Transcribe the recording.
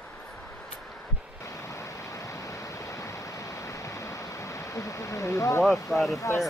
See the bluff right up there.